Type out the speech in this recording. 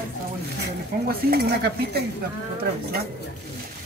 Está bueno. Mira, le pongo así una capita y otra vez, ¿va?